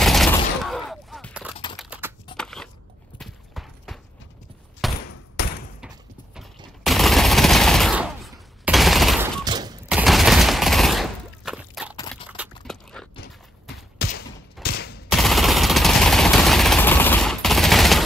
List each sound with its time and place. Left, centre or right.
0.0 s fusillade: centre
1.8 s typing: centre
2.3 s a sound: centre
5.4 s slam: left
6.3 s fusillade: centre
9.4 s fusillade: centre
9.8 s fusillade: centre
12.6 s a sound: centre
13.9 s fusillade: left
15.0 s machine gun: centre